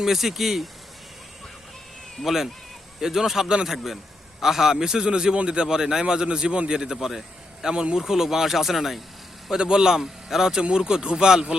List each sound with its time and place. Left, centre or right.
0.0 s speech: centre
2.2 s a man's voice: centre
7.6 s a man's voice: right; by 9.0 s centre
9.5 s a man's voice: right